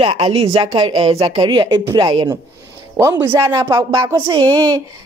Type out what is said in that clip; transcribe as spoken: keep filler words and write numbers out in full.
Ali Zakar, eh, Zakaria epiraeɛ no, wɔn busa na Baako sɛ ee.